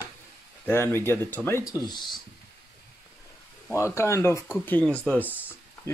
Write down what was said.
Then we get the tomatoes. What kind of cooking is this?